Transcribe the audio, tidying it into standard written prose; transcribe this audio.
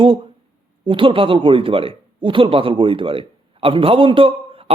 উথল পাথল করে দিতে পারে, উথল পাথল করে দিতে পারে। আপনি ভাবুন তো।